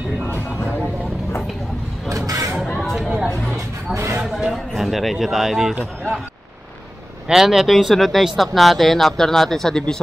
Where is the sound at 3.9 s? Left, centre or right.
Right.